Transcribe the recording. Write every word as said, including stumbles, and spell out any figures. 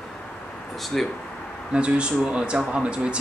תשלים. 那就是说，呃，教皇他们就会。